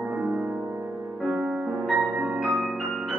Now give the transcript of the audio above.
(no speech)